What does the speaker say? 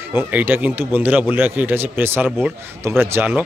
এবং এইটা কিন্তু বন্ধুরা বলে রাখি, এটা হচ্ছে প্রেসার বোর্ড, তোমরা জানো।